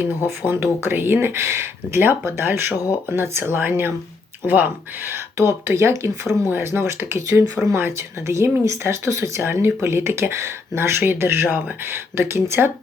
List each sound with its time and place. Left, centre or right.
0.3 s speech: right
5.1 s speech: right
9.5 s speech: right